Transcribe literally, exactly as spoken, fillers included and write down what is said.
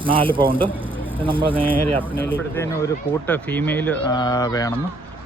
നാല് പൗണ്ട്. നമ്മൾ നേരെ അപ്നയിലേക്ക് ഒരു കൂട്ട ഫീമെയിൽ വേണമെന്ന്.